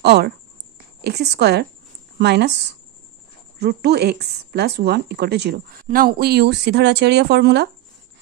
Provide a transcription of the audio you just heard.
Or x square minus root 2x plus 1 equal to 0. Now we use Sridharacharya formula.